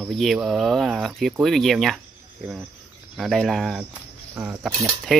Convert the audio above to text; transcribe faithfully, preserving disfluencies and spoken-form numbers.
Video ở phía cuối video nha. Thì đây là cập nhật thêm.